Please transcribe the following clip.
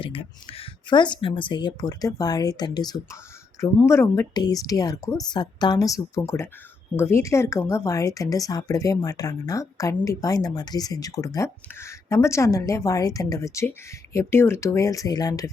இருங்க. ஃபர்ஸ்ட் நம்ம செய்ய போகிறது வாழைத்தண்டு சூப். ரொம்ப ரொம்ப டேஸ்டியாக இருக்கும், சத்தான சூப்பும் கூட. உங்கள் வீட்டில் இருக்கவங்க வாழைத்தண்டு சாப்பிடவே மாட்றாங்கன்னா கண்டிப்பாக இந்த மாதிரி செஞ்சு கொடுங்க. நம்ம சேனல்லே வாழைத்தண்டை வச்சு எப்படி ஒரு துவையல் செய்யலான்ற.